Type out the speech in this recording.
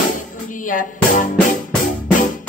우리 아빠.